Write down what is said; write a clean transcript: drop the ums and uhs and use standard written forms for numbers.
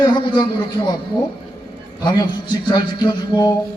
하고자 노력해왔고 방역수칙 잘 지켜주고.